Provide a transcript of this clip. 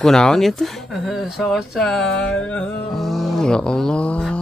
Kunaon ieu teh? Sosal. Oh, ya Allah.